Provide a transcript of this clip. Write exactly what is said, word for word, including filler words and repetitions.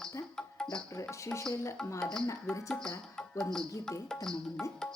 Doctor Srishaila Madanna ವಿರಚಿತ ಒಂದು ಗೀತೆ ತಮ್ಮ ಮುಂದೆ.